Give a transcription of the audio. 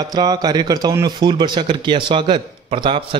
यात्रा कार्यकर्ताओं ने फूल वर्षा कर किया स्वागत। प्रताप।